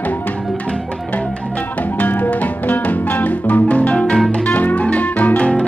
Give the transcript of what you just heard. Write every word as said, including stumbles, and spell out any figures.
(no speech)